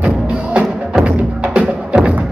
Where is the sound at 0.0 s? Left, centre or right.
Right.